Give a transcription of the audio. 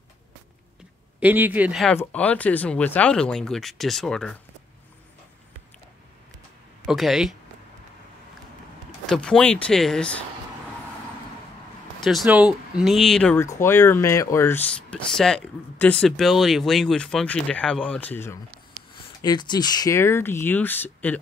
And you can have autism without a language disorder. Okay? The point is, there's no need or requirement or set disability of language function to have autism. It's the shared use and